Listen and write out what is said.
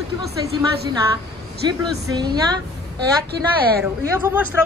O que vocês imaginar de blusinha é aqui na Aero. E eu vou mostrar.